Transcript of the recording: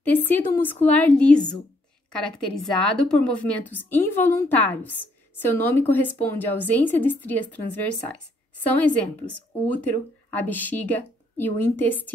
Tecido muscular liso, caracterizado por movimentos involuntários. Seu nome corresponde à ausência de estrias transversais. São exemplos o útero, a bexiga e o intestino.